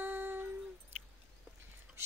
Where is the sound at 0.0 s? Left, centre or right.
Right.